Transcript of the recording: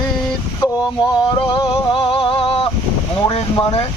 তোমার মুরিদ মানে।